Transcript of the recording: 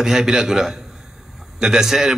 بها بلادنا لدى سائر.